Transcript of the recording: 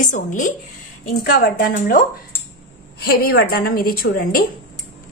Only. ఇంకా వడ్డానంలో heavy వడ్డానం ఇది చూడండి.